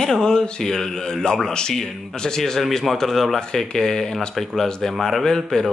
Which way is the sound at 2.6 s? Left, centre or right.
Centre.